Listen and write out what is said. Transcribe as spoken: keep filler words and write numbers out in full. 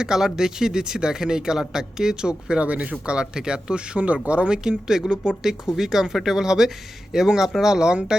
Colour দেখিয়ে দিচ্ছি, দেখেন এই কালারটা, কে চোখ ফেরাবেন এসব কালার থেকে, এত সুন্দর। গরমে কিন্তু এগুলো পরতে খুবই কমফোর্টেবল হবে এবং আপনারা লং টাইম।